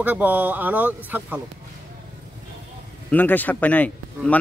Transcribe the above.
Khe bo ano sak phalo. Nwng khe sak painai? Mane.